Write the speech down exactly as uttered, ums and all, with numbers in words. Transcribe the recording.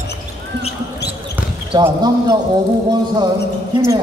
자, 남자 오부 본선 김해.